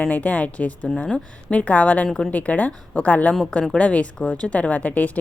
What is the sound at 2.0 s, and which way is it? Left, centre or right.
Speech, centre.